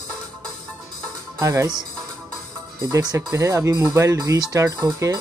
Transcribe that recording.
हाँ गाइस, ये देख सकते हैं अभी मोबाइल रीस्टार्ट होके।